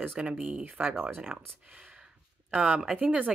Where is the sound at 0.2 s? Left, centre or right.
Right.